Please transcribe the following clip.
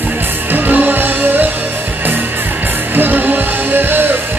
Look who I love. Look who I love.